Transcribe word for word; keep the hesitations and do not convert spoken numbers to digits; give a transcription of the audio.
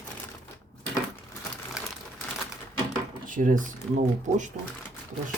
Через Нову пошту.